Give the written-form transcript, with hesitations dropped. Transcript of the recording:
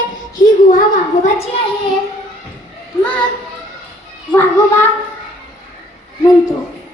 ही गुहा वाघोबाची आहे. मग वाघोबा म्हणतो.